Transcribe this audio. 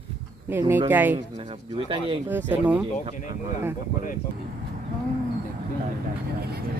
เลขในใจ นะครับอยู่ใกล้ๆนี่เอง อำเภอสนม ครับมาลุ้นครับมาลุ้น อ๋อ